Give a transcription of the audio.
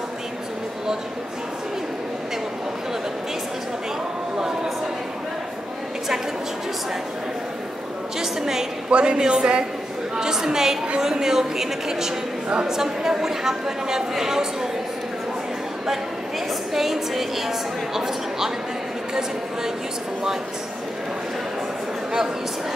Themes or mythological themes. I mean, they were popular, but this is what they loved. Exactly what you just said. Just a maid pouring What did he milk. say? Just a maid pouring milk in the kitchen. Something that would happen in every household. But this painter is often honored because of the use of light. Now, you see the